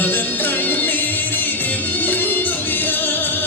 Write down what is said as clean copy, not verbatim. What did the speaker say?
കണ്ണീരിനെന്തു വില?